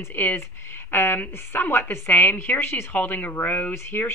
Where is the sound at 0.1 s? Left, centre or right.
Left.